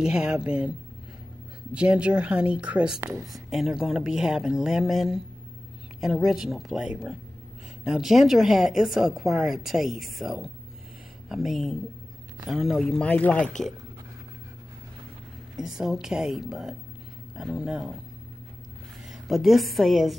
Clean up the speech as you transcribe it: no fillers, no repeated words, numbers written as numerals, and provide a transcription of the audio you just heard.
Having ginger honey crystals, and they're going to be having lemon and original flavor. Now ginger it's an acquired taste, so I mean, I don't know, you might like it. It's okay, but I don't know. But this says